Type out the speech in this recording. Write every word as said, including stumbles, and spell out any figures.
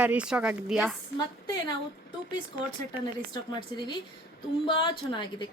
Restock ಆಗಿದೆಯಾ? Yes, ಮತ್ತೆ ನಾವು two piece card set ಅನ್ನು ರೀಸ್ಟಾಕ್ ಮಾಡಿಸಿದೀವಿ. ತುಂಬಾ ಚೆನ್ನಾಗಿದೆ.